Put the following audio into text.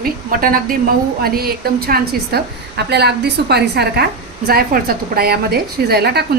मटण अगदी मऊ आणि एकदम छान शिजतं. आपल्याला अगदी सुपारीसारखा जायफळचा तुकडा यामध्ये शिजायला टाकून.